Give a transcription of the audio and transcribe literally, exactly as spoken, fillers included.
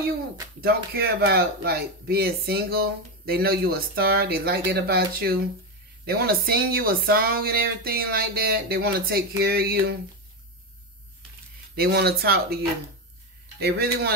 You don't care about like being single. They know you a star. They like that about you. They want to sing you a song and everything like that. They want to take care of you. They want to talk to you. They really want